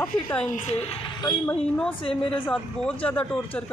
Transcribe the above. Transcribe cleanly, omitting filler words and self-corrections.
काफ़ी टाइम से, कई महीनों से मेरे साथ बहुत ज़्यादा टॉर्चर।